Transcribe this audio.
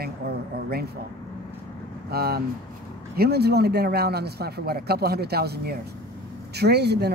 Or rainfall. Humans have only been around on this planet for what, a couple hundred thousand years. Trees have been